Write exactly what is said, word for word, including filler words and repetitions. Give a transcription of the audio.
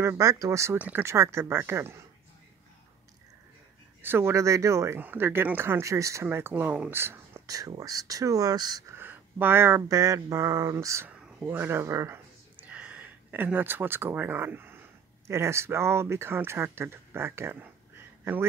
It back to us so we can contract it back in. So what are they doing? They're getting countries to make loans to us, to us, buy our bad bonds, whatever. And that's what's going on. It has to all be contracted back in. And we